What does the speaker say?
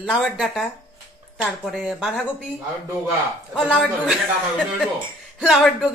লাউয়ের ডাঁটা, তারপরে বাঁধাকপি, লাউয়ের ডোগা, ও লাউয়ের ডোগা, লাউয়ের ডোগা।